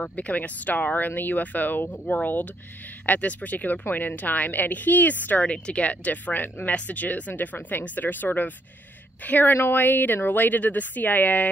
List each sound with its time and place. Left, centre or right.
0.0 s speech: left
3.1 s speech: left
5.4 s speech: left
9.5 s speech: left